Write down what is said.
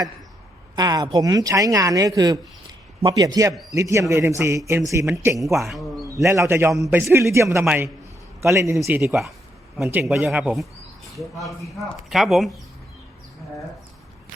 ผมใช้งานนี่ก็คือ มาเปรียบเทียบลิเธียมกับ NMC NMC มันเจ๋งกว่า และเราจะยอมไปซื้อลิเธียมมาทำไม ก็เล่น NMC ดีกว่า มันเจ๋งกว่าเยอะครับผม เดี๋ยวพาไปกินข้าว ครับผม แหม